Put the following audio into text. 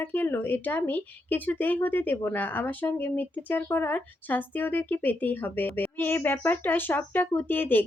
খেললো, এটা আমি কিছুতেই হতে দেব না। আমার সঙ্গে মিথ্যাচার করার শাস্তি ওদেরকে পেতেই হবে। আমি এই ব্যাপারটা সবটা খতিয়ে দেখব।